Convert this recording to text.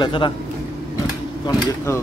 Là sao ta? Con này giật thường.